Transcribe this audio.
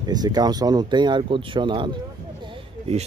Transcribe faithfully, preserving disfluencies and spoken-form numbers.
Esse carro só não tem ar-condicionado. E